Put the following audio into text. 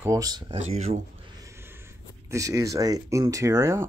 Course, as usual. This is a interior.